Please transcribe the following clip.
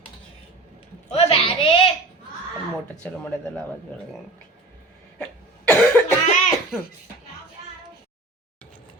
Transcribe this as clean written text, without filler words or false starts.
ಓ ಬ್ಯಾರೆ. ಮೋಟರ್ ಚಾಲೂ ಮಾಡೋದಲ್ಲ, ಅವಾಗ.